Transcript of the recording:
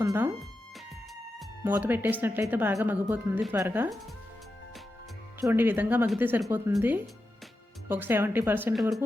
మూత పెట్టేసినట్లయితే బాగా మగ్గిపోతుంది త్వరగా. చూడండి, ఈ విధంగా మగ్గితే సరిపోతుంది. ఒక 70% వరకు.